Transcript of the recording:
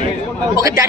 ఒక.